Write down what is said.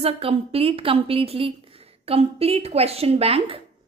A complete question bank.